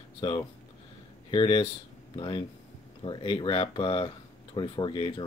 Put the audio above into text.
So here it is, 9 or 8 wrap 24 gauge.